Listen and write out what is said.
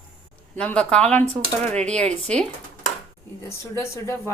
நம்ம காளான் சூப்பராக ரெடி ஆயிடுச்சு. இதை சுட சுட.